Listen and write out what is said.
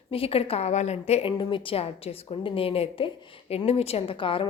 మీకు ఇక్కడ కావాలంటే ఎండుమిర్చి యాడ్ చేసుకోండి. నేనైతే ఎండుమిర్చి అంత కారం.